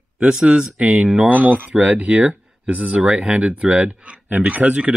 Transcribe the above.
This is a normal thread here. This is a right-handed thread, and because you could